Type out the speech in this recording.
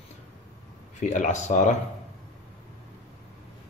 في العصارة.